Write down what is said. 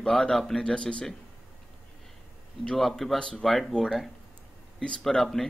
बाद आपने जैसे इसे जो आपके पास वाइट बोर्ड है इस पर आपने।